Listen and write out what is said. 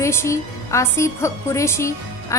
Qureshi, Asif Qureshi.